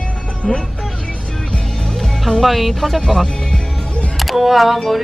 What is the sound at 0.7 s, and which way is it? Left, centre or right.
Music, centre.